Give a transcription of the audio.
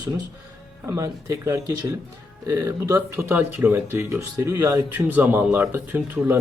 Hemen tekrar geçelim. Bu da total kilometreyi gösteriyor. Yani tüm zamanlarda, tüm turların.